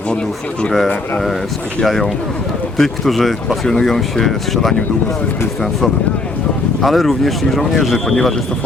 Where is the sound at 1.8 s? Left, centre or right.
Centre.